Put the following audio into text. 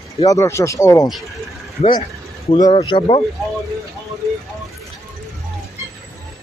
يا درا شاش orange مليح، couleur شابه.